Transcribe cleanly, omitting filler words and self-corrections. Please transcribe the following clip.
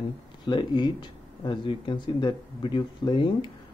Play it. As you can see that video playing.